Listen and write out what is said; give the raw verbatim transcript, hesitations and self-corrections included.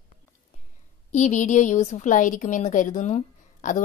ഈ video useful ആയിരിക്കുമെന്ന് കരുതുന്നു. അതുകൊണ്ട്.